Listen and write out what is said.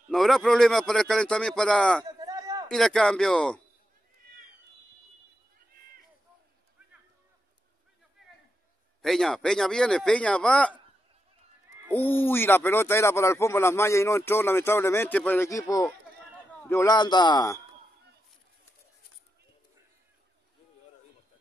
No habrá problema para el calentamiento, para ir a cambio. Peña, Peña viene, Peña va. Uy, la pelota era para el fondo de las mallas y no entró lamentablemente para el equipo de Holanda.